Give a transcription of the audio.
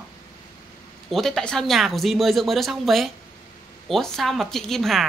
Ủa thế tại sao nhà của dì Mười dượng Mười đó sao không về? Ủa sao mà chị Kim Hà?